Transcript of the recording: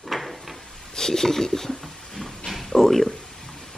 Ôi.